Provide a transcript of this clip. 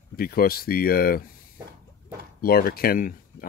Because the larva can